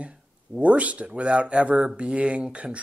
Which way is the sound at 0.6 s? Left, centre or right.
Right.